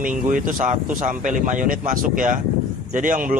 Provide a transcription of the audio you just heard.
Minggu itu 1 sampai 5 unit masuk ya. Jadi yang belum